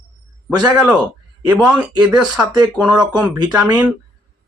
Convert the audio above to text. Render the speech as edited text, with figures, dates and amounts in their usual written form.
বোঝা গেল? এবং এদের সাথে কোনো রকম ভিটামিন।